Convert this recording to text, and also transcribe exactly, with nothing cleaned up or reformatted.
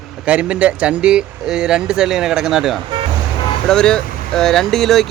കരിമ്പിന്റെ ചണ്ടി ഏഹ്, രണ്ട് സൈഡിൽ ഇങ്ങനെ കിടക്കുന്നതായിട്ട് കാണാം. ഇവിടെ ഒരു ഏഹ്, രണ്ട് കിലോയ്ക്ക്.